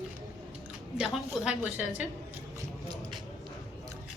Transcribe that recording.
দেখো আমি কোথায় বসে আছে।